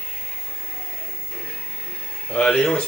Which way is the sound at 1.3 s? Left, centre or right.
Centre.